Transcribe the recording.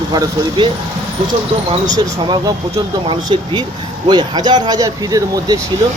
ফুরফুরা শরীফে প্রচণ্ড মানুষের সমাগম, প্রচণ্ড মানুষের ভিড়। ওই হাজার হাজার ভিড়ের মধ্যে ছিল।